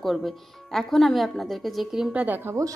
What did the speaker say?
করবে। এখন আমি আপনাদেরকে যে ক্রিমটা দেখাবো।